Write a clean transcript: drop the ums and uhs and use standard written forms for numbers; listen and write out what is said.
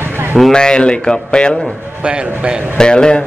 ណែលក៏ពេល ពេល ពេល ពេល។